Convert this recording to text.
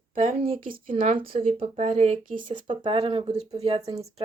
Певні якісь фінансові папери, якісь з паперами будуть пов'язані справи.